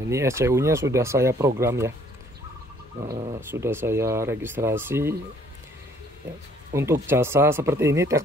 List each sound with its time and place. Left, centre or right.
0.1 s speech: centre
3.1 s speech: right
3.4 s speech: centre
6.7 s speech: centre